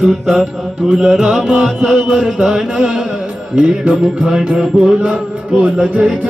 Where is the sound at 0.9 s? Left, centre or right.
Centre.